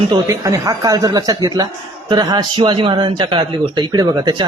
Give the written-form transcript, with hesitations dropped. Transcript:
होते. आणि हा काळ जर लक्षात घेतला तर हा शिवाजी महाराजांच्या काळातली गोष्ट आहे. इकडे बघा, त्याच्या.